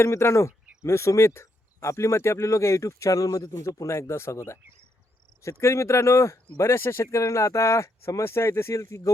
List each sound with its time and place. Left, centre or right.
0.0 s speech: left